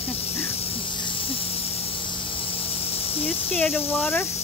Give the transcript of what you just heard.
You scared of water?